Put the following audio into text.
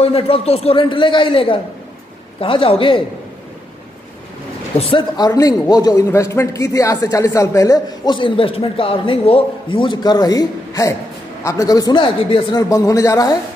Network तो उसको rent लेगा ही लेगा, कहाँ जाओगे? तो सिर्फ अर्निंग, वो जो इन्वेस्टमेंट की थी आज से 40 साल पहले, उस इन्वेस्टमेंट का अर्निंग वो यूज कर रही है। आपने कभी सुना है कि बीएसएनएल बंद होने जा रहा है?